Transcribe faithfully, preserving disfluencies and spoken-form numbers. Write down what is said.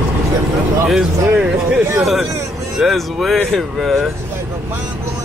It's weird. That's weird, bro. It's like a mind-blowing.